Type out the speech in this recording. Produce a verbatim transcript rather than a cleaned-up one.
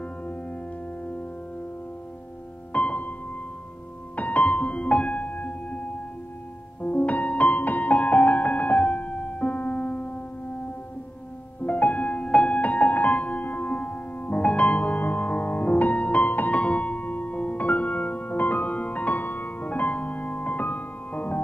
(no speech)